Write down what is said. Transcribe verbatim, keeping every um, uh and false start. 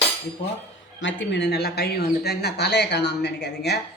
இப்போது மத்தி மீன் நல்லா கழுவி வந்துட்டேன். என்ன தலையை காணாம நினைக்காதீங்க.